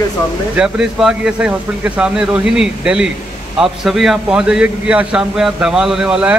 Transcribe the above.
सामने, Japanese park ESI hospital के सामने, रोहिणी, दिल्ली। आप सभी यहाँ पहुंच जाइए क्योंकि आज शाम को यहाँ धमाल होने वाला है।